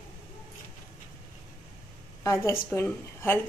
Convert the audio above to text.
आधा स्पून हल्दी।